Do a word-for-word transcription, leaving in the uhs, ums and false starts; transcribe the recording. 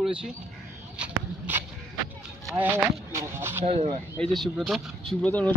করেছি। আয় আয় আয়। এই যে সুব্রত, সুব্রত।